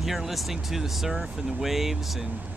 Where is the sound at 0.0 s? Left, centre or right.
Centre.